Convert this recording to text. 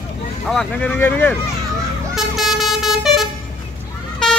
Awas, minggir, minggir, minggir.